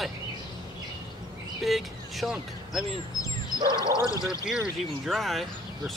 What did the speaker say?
Big chunk. I mean, part of it up here is even dry, or